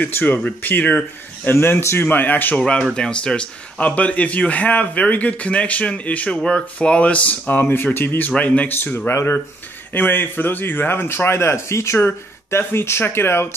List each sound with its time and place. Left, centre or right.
0.0 s speech: left
1.5 s speech: left
2.0 s speech: left
2.6 s speech: centre; by 8.3 s left
8.3 s speech: left
8.7 s speech: left
9.9 s speech: left